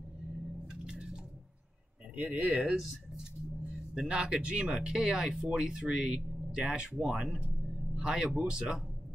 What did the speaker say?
And it is the Nakajima Ki-43-1 Hayabusa.